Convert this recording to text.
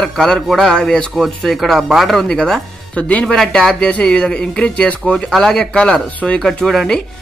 Colour కూడా వేసుకోవచ్చు. So ఇక్కడ బార్డర్ ఉంది కదా, సో దీనిపైన ట్యాప్ చేసి ఈ విధంగా ఇంక్రీజ్ చేసుకోవచ్చు. అలాగే కలర్, సో ఇక్కడ చూడండి.